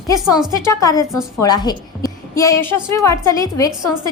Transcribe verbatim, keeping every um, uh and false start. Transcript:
हे संस्थेच्या कार्याचंच फळ आहे. या यशस्वी वाटचालीत वेग संस्थे.